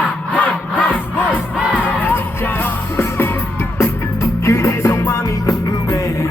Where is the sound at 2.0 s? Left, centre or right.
Left.